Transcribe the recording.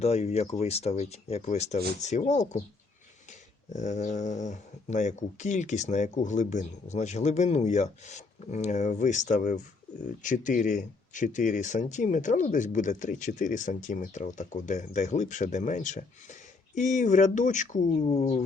Як виставить сівалку, на яку кількість, на яку глибину. Значить, глибину я виставив 4 см, ну, десь буде 3-4 см, отако, де глибше, де менше. І в рядочку.